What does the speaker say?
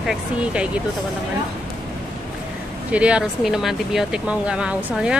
Infeksi kayak gitu teman-teman. Jadi harus minum antibiotik mau nggak mau. Soalnya